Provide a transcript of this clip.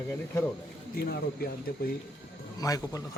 सगळ्यांनी ठरवलं आहे. तीन आरोपी अद्यापही. माईक.